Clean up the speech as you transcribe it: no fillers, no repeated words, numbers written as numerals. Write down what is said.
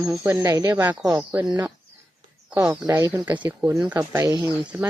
ของเพิ่นได้ได้ว่าคอกเพิ่นเนาะ คอกใดเพิ่นก็สิขนเข้าไปให้สมา